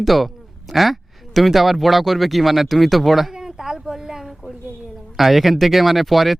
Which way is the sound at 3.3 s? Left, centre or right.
Centre.